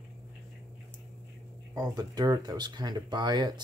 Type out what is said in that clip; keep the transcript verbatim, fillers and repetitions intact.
All the dirt that was kind of by it.